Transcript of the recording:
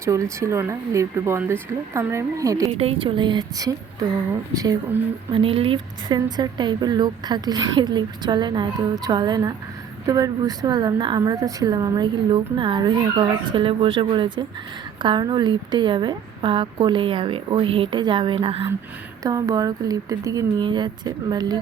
চলছিল না, লিফট বন্ধ ছিল, তো আমরা এমনি হেঁটে হেঁটেই চলে যাচ্ছি। তো সেরকম মানে লিফট সেন্সার টাইপের লোক থাকলে লিফট চলে না, তো চলে না। তো এবার বুঝতে পারলাম না, আমরা তো ছিলাম, আমরা কি লোক না? আর ওই দেখো আমার ছেলে বসে পড়েছে, কারণ ও লিফটে যাবে বা কোলে যাবে, ও হেঁটে যাবে না। তো আমার বড়কে লিফটের দিকে নিয়ে যাচ্ছে, বা লিফট।